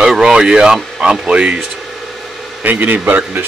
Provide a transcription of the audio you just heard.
Overall, yeah, I'm pleased. Can't get any better condition.